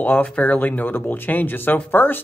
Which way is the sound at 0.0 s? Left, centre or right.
Left.